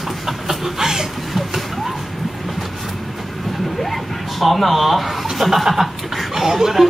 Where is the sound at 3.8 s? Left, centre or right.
Centre.